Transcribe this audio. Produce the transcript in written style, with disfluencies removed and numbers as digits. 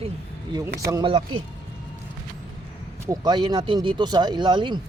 Yung isang malaki. Ukayin natin dito sa ilalim.